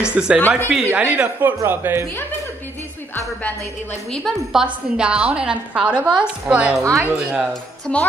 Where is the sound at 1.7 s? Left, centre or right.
Right.